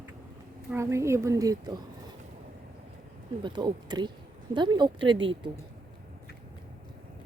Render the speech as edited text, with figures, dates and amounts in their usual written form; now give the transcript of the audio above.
Maraming ibon dito. Ano ba to? Oak tree? Ang daming oak tree dito.